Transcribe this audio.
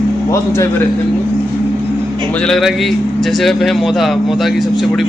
बहुत ऊंचाई पर रहते हैं हम लोग। और मुझे लग रहा है कि जिस जगह पे है मौधा, मौधा की सबसे बड़ी।